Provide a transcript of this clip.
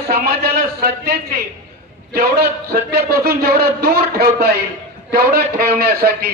समाजाला सत्तेचे जेवढं सत्तेपासून जेवढं दूर ठेवता येईल तेवढं ठेवण्यासाठी.